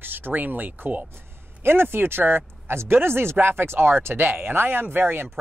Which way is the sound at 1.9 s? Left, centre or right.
Right.